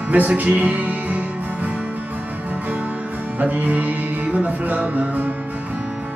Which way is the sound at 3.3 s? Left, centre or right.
Right.